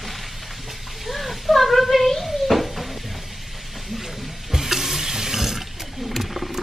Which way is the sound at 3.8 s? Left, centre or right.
Centre.